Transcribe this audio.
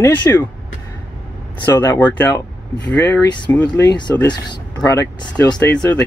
Issue. So that worked out very smoothly. So this product still stays there. The